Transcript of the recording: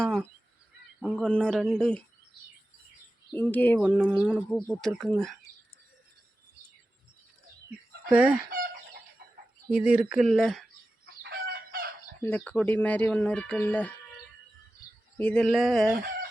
அங்கே ஒன்று, ரெண்டு, இங்கே ஒன்று, மூணு பூ பூத்துருக்குங்க. இப்போ இது இருக்குல்ல, இந்த கொடி மாதிரி ஒன்று இருக்குல்ல, இதில்.